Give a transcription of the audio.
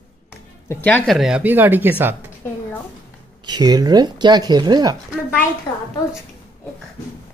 क्या कर रहे हैं आप ये गाड़ी के साथ? खेल रहा हूँ। खेल रहे? क्या खेल रहे हैं आप? मैं बाइक चलाता हूँ।